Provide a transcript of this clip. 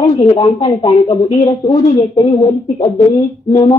Keenya dhaamsaan isaanii qabu, dhiira Su'uudii jettanii walitti qabdanii nama.